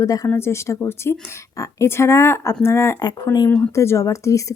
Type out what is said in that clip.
দেখানোর চেষ্টা করছি। এছাড়া আপনারা এখন এই মুহূর্তে জবার 30 থেকে।